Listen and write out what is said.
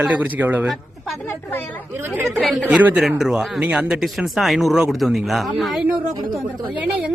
கல்லிடைக்குறிச்சிக்கு எவ்வளவு? 22 ரூபா. நீங்க அந்த டிஸ்டன்ஸ் தான் 500 ரூபா கொடுத்து வந்தீங்களா? ஆமா, 500 ரூபா கொடுத்து வந்திருக்கோம். ஏன்னா.